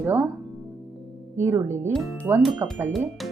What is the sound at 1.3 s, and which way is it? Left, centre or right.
Speech, centre.